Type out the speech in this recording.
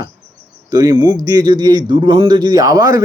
তোর এই মুখ দিয়ে যদি এই দুর্গন্ধ যদি আবার।